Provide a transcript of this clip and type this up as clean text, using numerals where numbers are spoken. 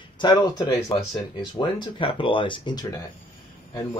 Title of today's lesson is When to Capitalize Internet and